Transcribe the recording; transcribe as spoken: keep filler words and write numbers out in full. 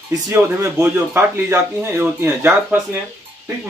इसी अवधि में बोई और काट ली जाती हैं। ये होती हैं जायद फसलें। ठीक।